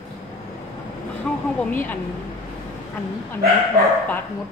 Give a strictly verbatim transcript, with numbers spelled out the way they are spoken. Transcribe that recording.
เฮาเฮาบ่มีอัน อันอันหมุดหมุดปักหมุด